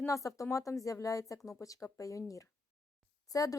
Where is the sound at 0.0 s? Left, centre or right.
Left.